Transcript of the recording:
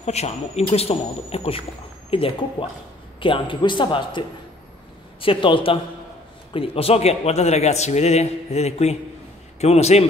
Facciamo in questo modo, eccoci qua, ed ecco qua che anche questa parte si è tolta. Quindi lo so che, guardate ragazzi, vedete qui che uno sembra